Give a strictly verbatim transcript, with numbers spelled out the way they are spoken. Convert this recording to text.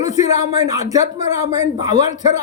Tulsi Ramayana, Adhyatma Ramayana, Bhavartha.